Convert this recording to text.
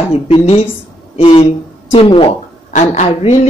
He believes in teamwork, and I really